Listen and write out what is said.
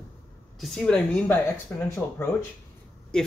To see what I mean by exponential approach, if